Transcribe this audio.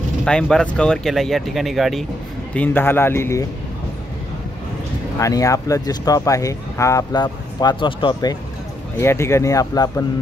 Time बराच cover केला. या ठिकाणी गाडी 3:10ला आलेली आहे आणि आपलं जे स्टॉप आहे हा आपला पाचवा स्टॉप आहे. या ठिकाणी आपला आपण.